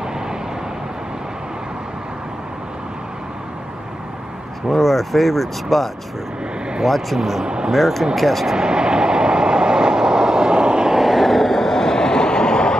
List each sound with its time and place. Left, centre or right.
4.6 s speech: centre
7.4 s speech: right
7.7 s speech: centre
8.5 s train: right
10.9 s vehicle: centre; by 12.7 s left